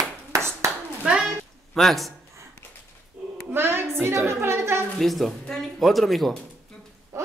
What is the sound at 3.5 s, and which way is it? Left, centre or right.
A woman's voice, right.